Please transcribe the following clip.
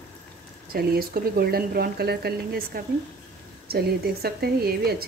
चलिए इसको भी golden brown colour कर लेंगे इसका भी। चलिए देख सकते हैं ये भी अच्छी।